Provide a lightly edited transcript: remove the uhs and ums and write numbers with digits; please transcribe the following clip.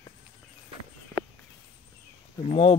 The more